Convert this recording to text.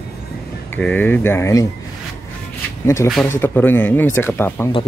Oke, nah ini adalah variasi terbarunya. Ini meja ketapang tapi